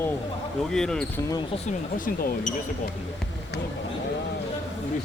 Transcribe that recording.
여기를 중모형 썼으면 훨씬 더 유리했을 것 같은데. 우리.